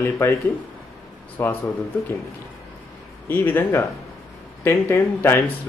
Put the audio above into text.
మళ్ళీ పైకి, శ్వాస వదులుతూ కిందికి. ఈ విధంగా 10 10 టైమ్స్.